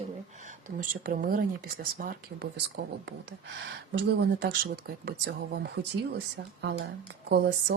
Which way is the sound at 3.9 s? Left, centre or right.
Right.